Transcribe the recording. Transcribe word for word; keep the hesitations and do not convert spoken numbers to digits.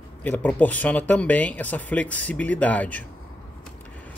Ela proporciona também essa flexibilidade.